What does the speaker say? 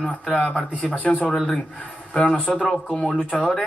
Nuestra participación sobre el ring. Pero nosotros como luchadores.